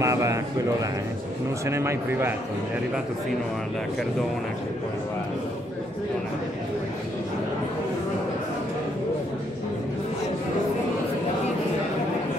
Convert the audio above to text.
Amava quello là, non se n'è mai privato, è arrivato fino alla Cardona che poi lo ha donato.